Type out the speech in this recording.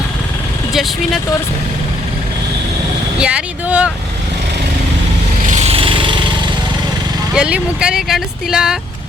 ಜಶ್ವಿನ ತೋರ್ಸ್. ಯಾರಿದು? ಎಲ್ಲಿ ಮುಖನೇ ಕಾಣಿಸ್ತಿಲ್ಲ.